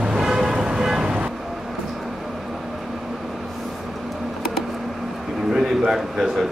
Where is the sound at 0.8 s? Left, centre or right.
Centre.